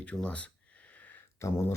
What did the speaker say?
У нас там воно.